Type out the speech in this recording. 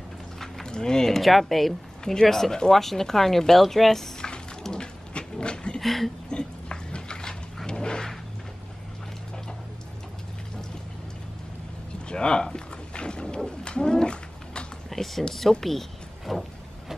Yeah. Good job, babe. You dress washing the car in your Belle dress. Good job. Nice and soapy.